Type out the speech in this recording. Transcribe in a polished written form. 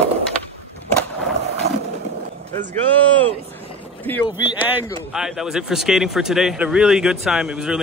Let's go. POV angle. All right, that was it for skating for today. Had a really good time. It was really